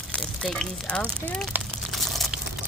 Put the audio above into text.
Just take these off here.